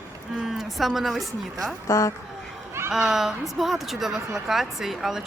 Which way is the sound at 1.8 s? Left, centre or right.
Left.